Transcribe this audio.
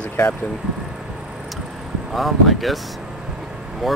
As a captain? I guess more.